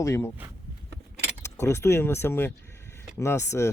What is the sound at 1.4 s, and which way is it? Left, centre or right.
Speech, left.